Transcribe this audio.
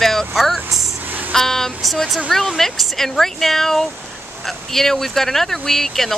About arts. So it's a real mix, and right now, you know, we've got another week and the